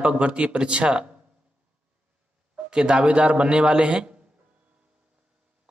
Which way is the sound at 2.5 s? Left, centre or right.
Centre.